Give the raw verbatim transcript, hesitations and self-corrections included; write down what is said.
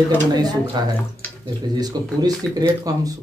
जब नहीं सूखा है, देख लीजिए इसको पूरी सिगरेट को हम।